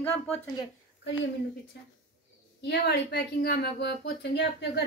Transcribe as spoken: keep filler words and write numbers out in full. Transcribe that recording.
हम पहुंचेंगे, करिए मैनू पीछे ये वाली पैकिंग में पहुंचेंगे आपके घर।